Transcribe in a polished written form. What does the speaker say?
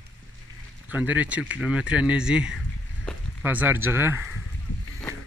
Qenderê 40 kîlometre nêzî Pazarcığı.